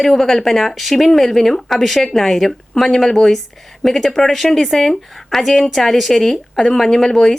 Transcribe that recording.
രൂപകൽപ്പന ഷിബിൻ മെൽവിനും അഭിഷേക് നായരും, മഞ്ഞുമ്മൽ ബോയ്സ്. മികച്ച പ്രൊഡക്ഷൻ ഡിസൈൻ അജയൻ ചാലിശ്ശേരി, അതും മഞ്ഞുമ്മൽ ബോയ്സ്.